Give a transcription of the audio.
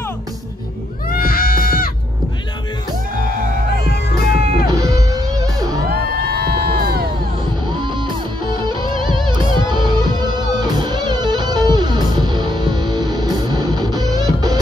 I love you. I love you.